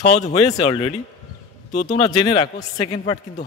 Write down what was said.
সহজ হয়েছে অলরেডি। তো তোমরা জেনে রাখো, সেকেন্ড পার্ট কিন্তু।